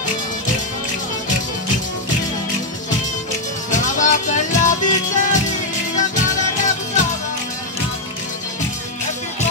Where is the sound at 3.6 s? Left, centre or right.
Left.